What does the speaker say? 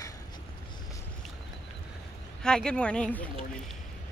Hi, good morning. Good morning.